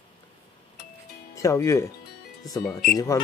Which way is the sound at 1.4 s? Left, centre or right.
Centre.